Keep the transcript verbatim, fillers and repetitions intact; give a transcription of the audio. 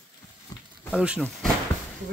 هذا وشنو؟